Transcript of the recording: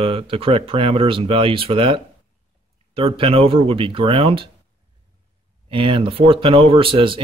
the correct parameters and values for that. Third pin over would be ground. And the fourth pin over says